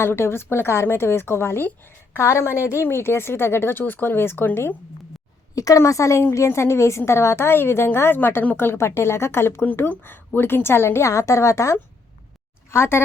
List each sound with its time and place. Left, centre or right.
0.0 s a woman's voice: left
2.1 s a woman's voice: left
2.8 s a woman's voice: left
5.7 s a woman's voice: left
6.3 s a woman's voice: left
11.0 s a woman's voice: left
12.7 s a woman's voice: left